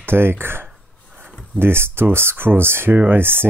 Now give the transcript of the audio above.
Take these two screws here, I think.